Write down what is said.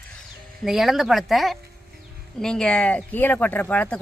இந்த இழந்த பழத்தை நீங்கள் கீழே கொட்டுற பழத்தை.